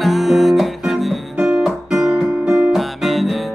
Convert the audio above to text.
사랑을 하는 밤에는.